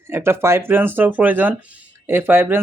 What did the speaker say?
একটা পাইপ রেঞ্চের প্রয়োজন। এই পাইপ রেঞ্চ।